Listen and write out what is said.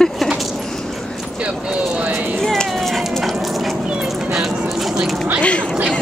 Good boy. Yay! Max was like, I'm gonna play.